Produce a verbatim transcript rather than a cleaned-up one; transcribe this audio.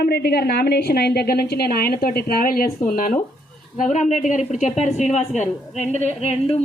రెడ్డి గారు నామినేషన్ అయిన దగ్గర నుంచి నేను ఆయనతోటి ట్రావెల్ చేస్తూ ఉన్నాను. రఘురామరెడ్డి గారు ఇప్పుడు చెప్పారు, శ్రీనివాస్ గారు, రెండు రెండు.